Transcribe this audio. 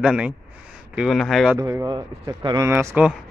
नहीं, क्योंकि नहाएगा धोएगा, इस चक्कर में मैं उसको।